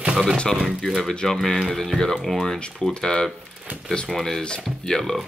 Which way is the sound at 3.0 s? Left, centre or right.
Centre.